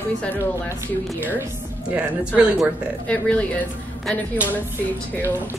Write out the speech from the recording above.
We said it'll last you years. Yeah, and it's really worth it. It really is. And if you want to see too,